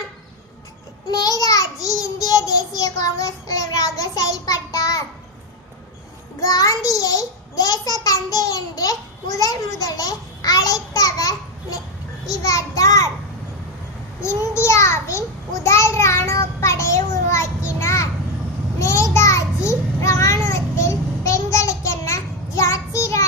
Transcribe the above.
நேதாஜி இந்திய தேசிய காங்கிரஸ் தலைவராக செயல்பட்டார். காந்தியை தேச தந்தை என்று முதல் முதலே அழைத்தவர் இவர்தான். இந்தியாவின் முதல் இராணுவ படையை உருவாக்கினார். நேதாஜி இராணுவத்தில் பெண்களுக்கென ஜான்சி.